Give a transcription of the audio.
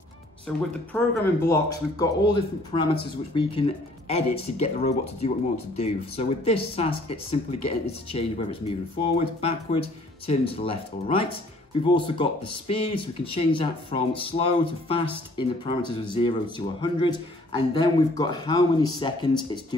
So with the programming blocks, we've got all different parameters which we can edit to get the robot to do what we want to do. So with this task, it's simply getting it to change whether it's moving forward, backward, turning to the left or right. We've also got the speeds. We can change that from slow to fast in the parameters of 0 to 100. And then we've got how many seconds it's